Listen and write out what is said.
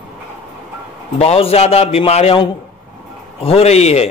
बहुत ज़्यादा बीमारियां हो रही है।